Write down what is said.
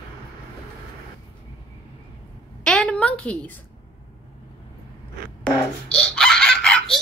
And monkeys.